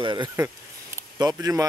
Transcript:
Galera. Top demais.